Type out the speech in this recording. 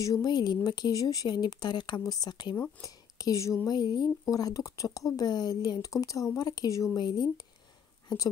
كيجيو مايلين، ما كيجيوش يعني بطريقة مستقيمة، كيجيو مايلين. وراه دوك الثقوب اللي عندكم حتى هما راه كيجيو مايلين. هانتوما.